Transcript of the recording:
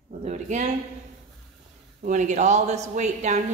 We'll do it again. We want to get all this weight down